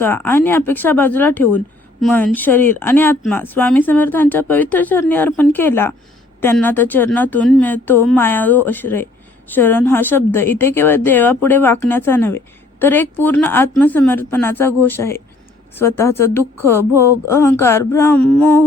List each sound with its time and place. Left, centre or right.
0.0 s speech: centre